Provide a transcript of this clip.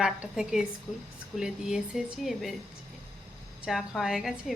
8টা থেকে স্কুলে দিয়ে এসেছি, এবার চা খাওয়া হয়ে গেছে।